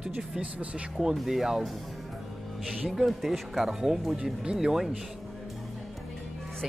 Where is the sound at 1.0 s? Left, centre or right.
Centre.